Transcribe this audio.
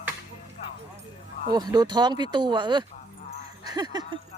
โอ้ดูท้องพี่ตูอ่ะเออ